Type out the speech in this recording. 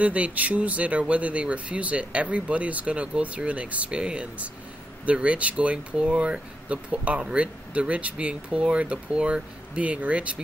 They choose it or whether they refuse it, everybody's going to go through an experience. The rich going poor, the rich being poor, the poor being rich.